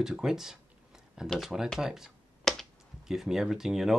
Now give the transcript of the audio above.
To quit, and that's what I typed. Give me everything you know.